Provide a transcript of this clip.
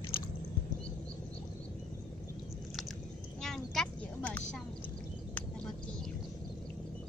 Ngăn cách giữa bờ sông và bờ kè.